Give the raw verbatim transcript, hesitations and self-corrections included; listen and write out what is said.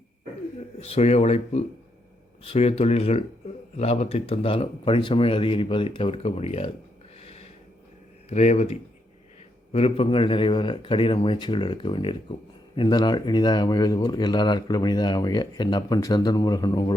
சுய உழைப்பு, சுய தொழில்கள் லாபத்தை தந்தாலும் பணி சுமை அதிகரிப்பதை தவிர்க்க முடியாது. ரேவதி, விருப்பங்கள் நிறைவேற கடின முயற்சிகள் எடுக்க வேண்டியிருக்கும். இந்த நாள் இனிதாக அமைவது போல் எல்லா நாட்களும் இனிதாக அமைய என் அப்பன் செந்தன் முருகன் உங்கள்.